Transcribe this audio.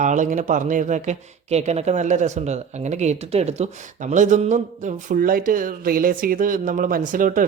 ആളിങ്ങനെ പറഞ്ഞു തരുന്നതൊക്കെ കേൾക്കാനൊക്കെ നല്ല രസമുണ്ട്. അങ്ങനെ കേട്ടിട്ട് എടുത്തു. നമ്മളിതൊന്നും ഫുള്ളായിട്ട് റിയലൈസ് ചെയ്ത് നമ്മൾ മനസ്സിലോട്ട്.